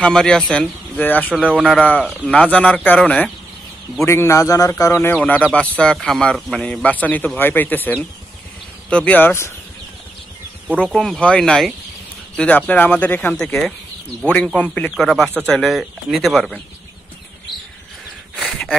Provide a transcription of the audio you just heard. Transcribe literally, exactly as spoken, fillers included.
খামারি আছেন যে আসলে ওনারা না জানার কারণে, ব্রুডিং না জানার কারণে ওনারা বাচ্চা খামার মানে বাচ্চা নিতে ভয় পাইতেছেন। তো বিয়ার্স, ওরকম ভয় নাই। যদি আপনারা আমাদের এখান থেকে বোর্ডিং কমপ্লিট করা বাচ্চা চাইলে নিতে পারবেন।